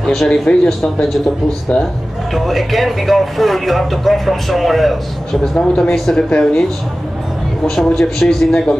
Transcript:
Jeżeli wyjdziesz stąd, będzie to puste. To again become full, you have to come from somewhere else. Żeby znowu to miejsce wypełnić, muszą ludzie przyjść z innego.